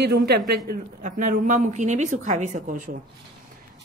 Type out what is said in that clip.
Room temperature, આપના રૂમમાં મૂકીને બી સુખાવી શકો છો.